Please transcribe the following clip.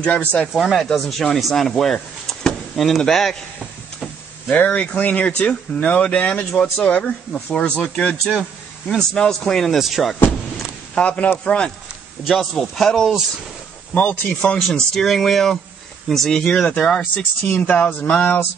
Driver's side floor mat doesn't show any sign of wear. And in the back, very clean here too. No damage whatsoever. The floors look good too. Even smells clean in this truck. Hopping up front, adjustable pedals, multi-function steering wheel. You can see here that there are 16,000 miles.